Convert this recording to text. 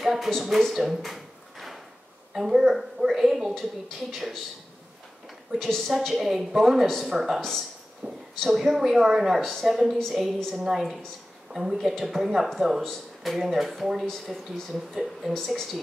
Got this wisdom, and we're able to be teachers, which is such a bonus for us. So here we are in our 70s, 80s, and 90s, and we get to bring up those that are in their 40s, 50s, and 60s.